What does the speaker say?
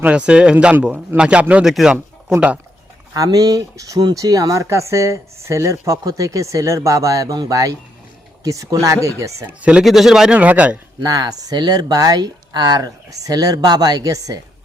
আপনার কাছে এখন জানবো, নাকি আপনিও দেখতে যান, কোনটা? আমি শুনছি আমার কাছে ছেলের পক্ষ থেকে ছেলের বাবা এবং ভাই কিছুক্ষণ আগে গেছেন। ছেলে কি দেশের বাইরে না ঢাকায়? না, ছেলের ভাই আর ছেলের বাবাই গেছে।